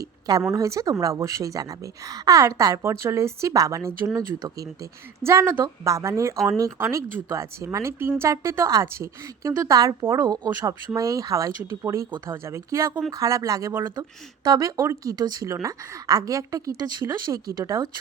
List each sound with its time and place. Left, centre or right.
0.0 s a sound: right
0.5 s speech: right
2.9 s speech: right
9.5 s speech: right
10.9 s speech: right
15.1 s speech: right
15.4 s speech: right